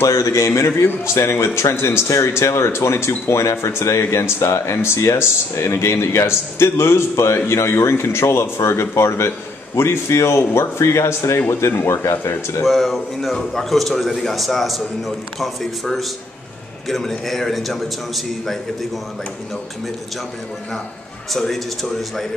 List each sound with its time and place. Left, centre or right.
0.0 s speech: left
11.7 s speech: left
12.6 s a man's voice: centre
21.3 s a man's voice: centre